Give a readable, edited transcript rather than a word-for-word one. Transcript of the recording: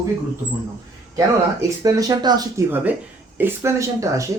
খুবই গুরুত্বপূর্ণ, কেননা এক্সপ্লেনেশনটা আসে কিভাবে? এক্সপ্লেনেশনটা আসে।